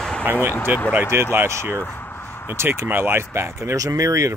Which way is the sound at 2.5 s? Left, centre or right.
Right.